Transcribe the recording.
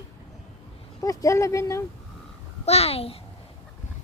Where's Jollibee now? Why?